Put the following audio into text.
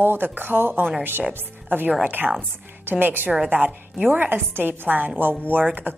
All the co-ownerships of your accounts to make sure that your estate plan will work.